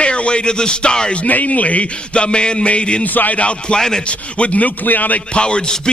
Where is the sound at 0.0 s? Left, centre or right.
Left.